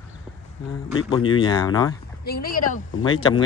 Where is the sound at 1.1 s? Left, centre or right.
Centre.